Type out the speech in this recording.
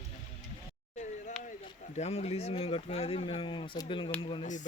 డ్యాముకి lease మేము కట్టుకునేది, మేము సభ్యులను కమ్ముకునేది.